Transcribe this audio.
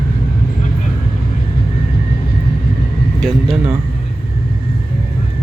Ganda, no?